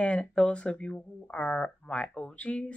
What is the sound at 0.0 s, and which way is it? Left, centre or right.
Speech, left.